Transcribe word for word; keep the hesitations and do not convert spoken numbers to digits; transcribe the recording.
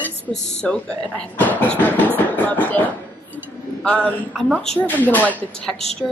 This was so good. I had an English breakfast and loved it. Um, I'm not sure if I'm gonna like the texture.